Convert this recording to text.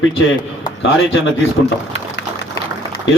ఇచ్చే కార్యాచరణ తీసుకుంటాం.